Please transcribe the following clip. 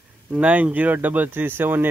90337.